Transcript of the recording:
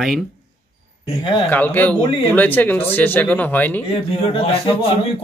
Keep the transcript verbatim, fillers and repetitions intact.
Line. কালকে তুলেছে কিন্তু শেষ এখনো হয়নি। ভিডিওটা দেখাবো।